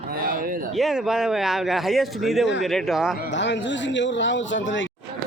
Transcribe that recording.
ఏంది హైయెస్ట్ నీదే ఉంది రేటు. దానిని చూసి ఇంకెవరు రావచ్చు అంత.